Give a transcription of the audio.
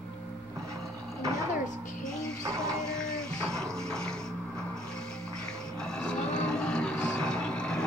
And now there's cave spiders, zombies.